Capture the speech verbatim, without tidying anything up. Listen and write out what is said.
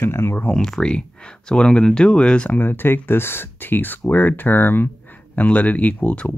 And we're home free. So what I'm gonna do is I'm gonna take this t squared term and let it equal to